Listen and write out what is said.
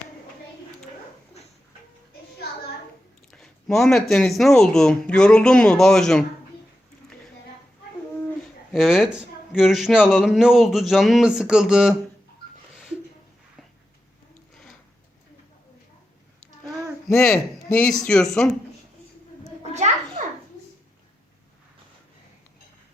Muhammed Deniz, ne oldu? Yoruldun mu babacığım? Evet. Görüşünü alalım. Ne oldu? Canın mı sıkıldı? Ne? Ne istiyorsun? Kucak mı?